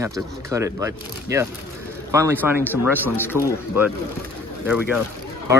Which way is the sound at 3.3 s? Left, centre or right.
Centre.